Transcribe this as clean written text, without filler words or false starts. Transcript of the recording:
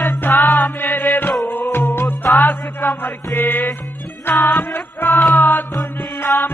था मेरे रोहतास कंवर के नाम का दुनिया।